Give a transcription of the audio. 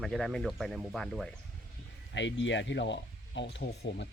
มันจะได้ไม่หลวกไปในหมู่บ้านด้วย ไอเดียที่เราเอาโทโคมา